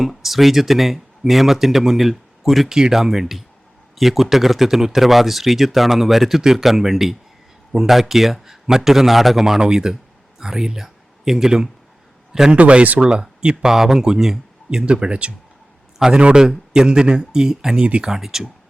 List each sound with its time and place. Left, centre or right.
0.0 s speech: centre
2.6 s a man's voice: centre
12.5 s speech: right
13.0 s speech: right
13.7 s a man's voice: centre